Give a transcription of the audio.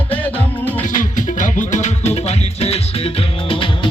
ప్రభు కొరకు పని చేసేదము.